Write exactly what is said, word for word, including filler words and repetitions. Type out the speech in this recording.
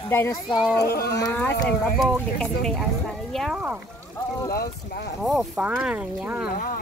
Dinosaur mask and bubble, they can play outside. Yeah. He loves math. Oh, fun. Yeah.